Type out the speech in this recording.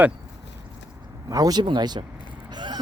하고 싶은 거 있어.